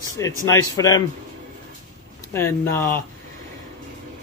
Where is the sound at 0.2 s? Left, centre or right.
Centre.